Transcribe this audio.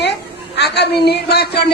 আগামী নির্বাচনে।